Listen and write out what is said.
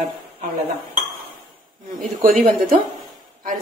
அவ்வளோதான். இது கொதி வந்ததும்.